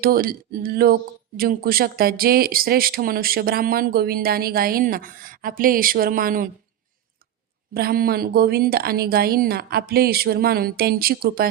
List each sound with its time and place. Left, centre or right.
0.0 s speech: right
7.7 s speech: right